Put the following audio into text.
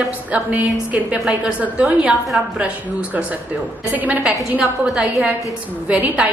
अपने स्किन पे अप्लाई कर सकते हो या फिर आप ब्रश यूज कर सकते हो। जैसे कि मैंने पैकेजिंग आपको बताई है कि it's very